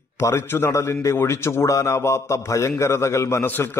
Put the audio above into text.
പറിച്ചുനടലിന്റെ ഒഴിച്ചുകൂടാനാവാത്ത ഭയങ്കരതകൾ മനസ്സിൽ.